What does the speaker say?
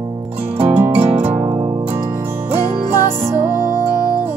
When my soul